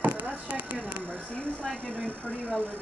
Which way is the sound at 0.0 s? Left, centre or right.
Right.